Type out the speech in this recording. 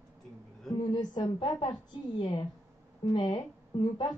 Nous ne sommes pas partis hier. Mais nous partons.